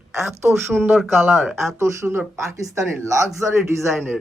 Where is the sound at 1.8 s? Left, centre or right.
Right.